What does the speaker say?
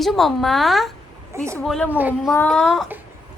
મમ્મા, નીચે બોલો મમ્મા.